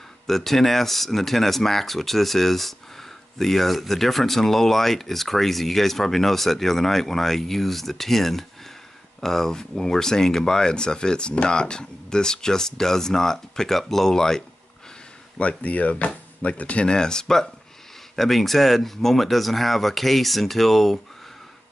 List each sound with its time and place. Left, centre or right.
0.3 s speech: centre
15.3 s speech: left; by 21.0 s centre